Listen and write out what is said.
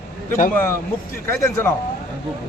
ते मुफ्ती काय त्यांचं नाव?